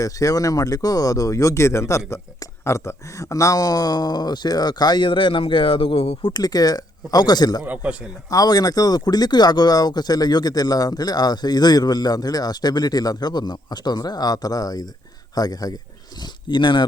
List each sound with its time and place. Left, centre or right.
0.0 s speech: left
6.3 s speech: left
7.6 s a man's voice: right
8.3 s speech: left
16.1 s speech: left